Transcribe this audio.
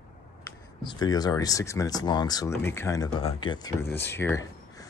This video is already 6 minutes long, so let me kind of get through this here.